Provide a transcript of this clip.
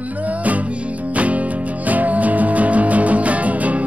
Be.